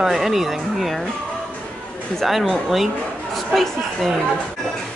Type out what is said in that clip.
Buy anything here because I don't like spicy things.